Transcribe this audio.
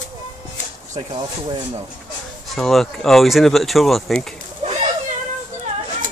It's like half the worm though. So look, oh, he's in a bit of trouble, I think.